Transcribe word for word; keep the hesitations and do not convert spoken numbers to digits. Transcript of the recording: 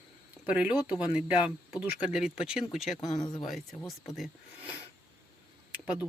Перельоту вони для подушка для відпочинку, чи як вона називається, господи. Подушка.